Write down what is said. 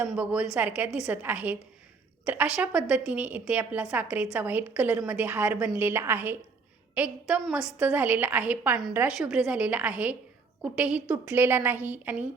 लंबगोलसारख्या दिसत आहेत. तर अशा पद्धतीने इथे आपला साखरेचा व्हाईट कलरमध्ये हार बनलेला आहे. एकदम मस्त झालेला आहे, पांढरा शुभ्र झालेला आहे, कुठेही तुटलेला नाही आणि.